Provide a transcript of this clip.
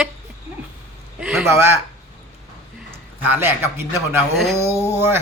มันบอกว่า ถาดแรกเจ้ากินได้คนเราโอ้ย